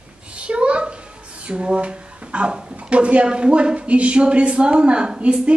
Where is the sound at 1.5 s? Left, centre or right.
Right.